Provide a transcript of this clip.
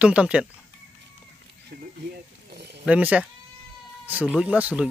ᱧᱩᱛᱩᱢ ᱛᱟᱢ ᱪᱮᱫ? ᱞᱟᱹᱭ ᱢᱮᱥᱮ᱾ ᱥᱩᱞᱩᱡ ᱢᱟ ᱥᱩᱞᱩᱡ᱾